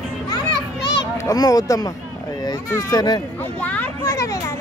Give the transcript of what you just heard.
అమ్మ వద్దమ్మా, అవి చూస్తేనే.